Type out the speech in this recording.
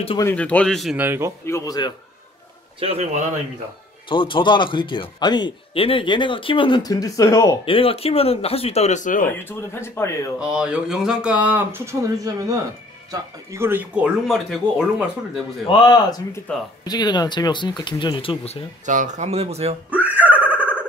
유튜버님들 도와주실 수 있나요 이거? 이거 보세요. 제가 그린 와나나입니다. 저도 하나 그릴게요. 아니 얘네가 키면은 된댔어요. 얘네가 키면은 할 수 있다 그랬어요. 유튜브는 편집발이에요. 영상감 추천을 해주자면은, 자, 이거를 입고 얼룩말이 되고 얼룩말 소리를 내보세요. 와, 재밌겠다. 솔직히 그냥 재미없으니까 김지현 유튜브 보세요. 자, 한번 해보세요.